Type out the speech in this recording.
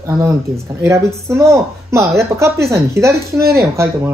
なんていうんですかね、選びつつも、まあ、やっぱカッピーさんに左利きのエレンを描いてもら